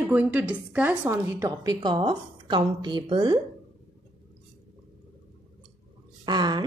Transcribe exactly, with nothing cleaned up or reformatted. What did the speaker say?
Going to discuss on the topic of countable and